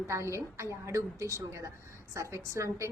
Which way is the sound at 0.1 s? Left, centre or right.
Right.